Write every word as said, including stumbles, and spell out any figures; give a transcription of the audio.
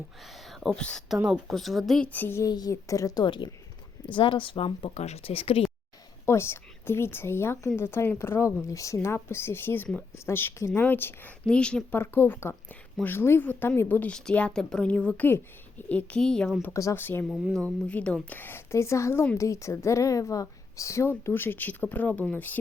Обстановку з води цієї території. Зараз вам покажу цей скрін. Ось, дивіться, як він детально пророблений. Всі написи, всі зм- значки, навіть нижня парковка. Можливо, там і будуть стояти броньовики, які я вам показав в своєму минулому відео. Та й загалом, дивіться, дерева, все дуже чітко пророблено. Всі.